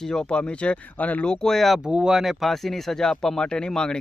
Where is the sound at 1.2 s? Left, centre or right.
Centre.